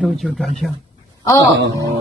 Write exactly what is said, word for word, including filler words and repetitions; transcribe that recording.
就转向。哦。